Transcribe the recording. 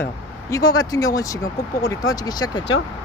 이거 같은 경우는 지금 꽃봉오리 터지기 시작했죠.